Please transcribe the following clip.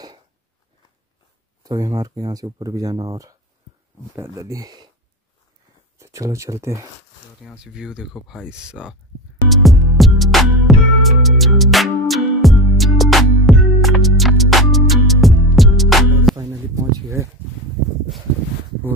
तो अभी हमारे को यहाँ से ऊपर भी जाना और पैदल ही, तो चलो चलते हैं। और यहाँ से व्यू देखो भाई साहब। फाइनली पहुँच गए।